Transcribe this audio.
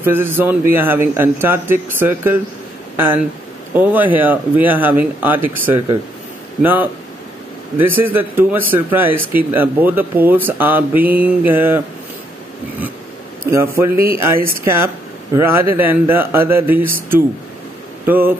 Frigid zone we are having Antarctic Circle, and over here we are having Arctic Circle. Now this is the too much surprise ki both the poles are being fully iced cap rather than the other these two. So